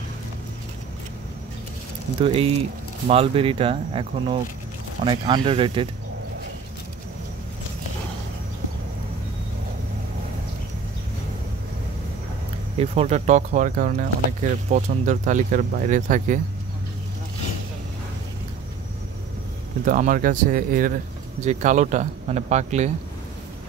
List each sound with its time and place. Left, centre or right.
2.2 s speech: right
12.7 s speech: right
19.8 s speech: right